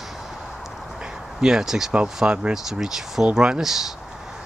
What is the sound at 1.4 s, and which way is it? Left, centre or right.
Speech, centre.